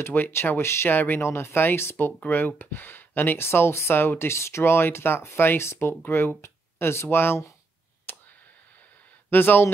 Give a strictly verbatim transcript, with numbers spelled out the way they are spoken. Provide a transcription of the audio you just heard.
Which I was sharing on a Facebook group, and it's also destroyed that Facebook group as well. There's only